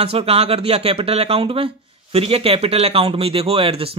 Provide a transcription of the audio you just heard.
Transfer कहां कर दिया, कैपिटल अकाउंट में। फिर ये कैपिटल अकाउंट में ही देखो एडजस्टमेंट।